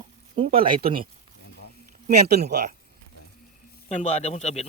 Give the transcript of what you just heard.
อู้ปลาไหลตัวนี้ แม่นบ่ แม่นตัวนี้พ่อ แม่นบ่เดี๋ยวผมจะเอาเบ็ด